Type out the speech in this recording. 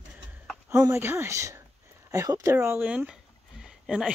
Oh my gosh. I hope they're all in. And I